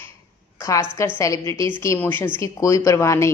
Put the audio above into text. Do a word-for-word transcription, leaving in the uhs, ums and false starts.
खासकर सेलिब्रिटीज़ के इमोशंस की कोई परवाह नहीं।